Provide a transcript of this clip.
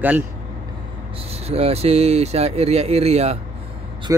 Sa area-area.